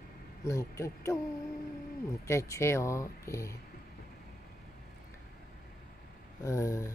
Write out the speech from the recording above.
Neeg coob coob mus caij tsheb os ces.